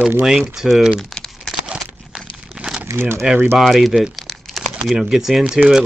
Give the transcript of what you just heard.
link to, you know, everybody that, you know, gets into it.